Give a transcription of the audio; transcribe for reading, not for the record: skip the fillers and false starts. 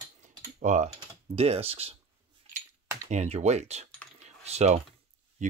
discs and your weights. So you